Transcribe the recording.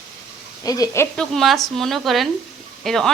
এই যে একটুক মাছ মনে করেন এটা।